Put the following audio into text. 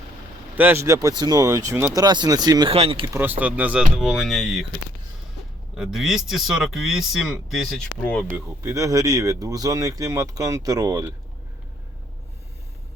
Теж для поціновувачів на трасі, на цій механіці просто одне задоволення їхати. 248 тисяч пробігу, підогріви, двохзонний клімат-контроль.